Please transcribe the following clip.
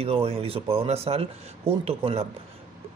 En el hisopado nasal junto con la